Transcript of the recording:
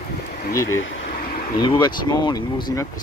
Vous voyez les nouveaux bâtiments, les nouveaux immeubles qui